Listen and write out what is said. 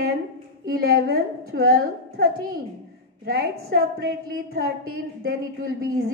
10, 11, 12, 13. Write separately 13, then it will be easy.